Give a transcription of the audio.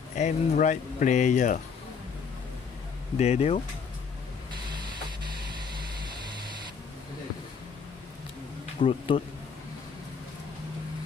Android player, radio, Bluetooth.